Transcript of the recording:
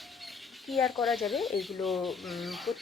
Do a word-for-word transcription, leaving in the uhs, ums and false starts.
কী আর করা যাবে, এগুলো।